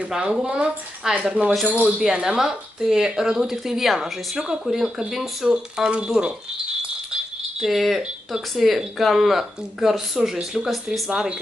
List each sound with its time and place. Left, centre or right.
0.1 s speech: centre
5.9 s speech: right
7.1 s rattle: centre
8.3 s speech: centre